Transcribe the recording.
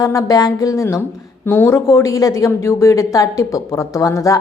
ബാങ്കിൽ നിന്നും 100 കോടിയിലധികം രൂപയുടെ തട്ടിപ്പ് പുറത്തുവന്നത്.